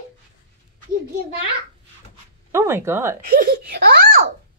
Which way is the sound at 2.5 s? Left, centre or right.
Centre.